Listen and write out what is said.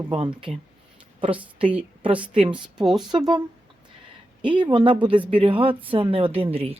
Банки. Простим способом, і вона буде зберігатися не один рік.